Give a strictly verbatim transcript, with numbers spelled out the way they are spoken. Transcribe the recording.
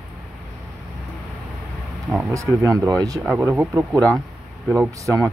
Ó, vou escrever Android. Agora eu vou procurar pela opção aqui.